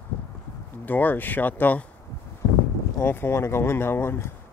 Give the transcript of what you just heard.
Door is shut though. I don't want to go in that one.